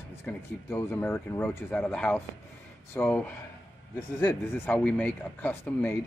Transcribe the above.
It's going to keep those American roaches out of the house. So this is it. This is how we make a custom-made